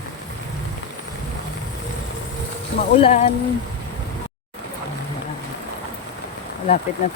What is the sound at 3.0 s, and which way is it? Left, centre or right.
Speech, left.